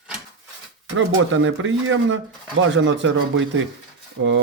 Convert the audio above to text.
Робота неприємна, бажано це робити.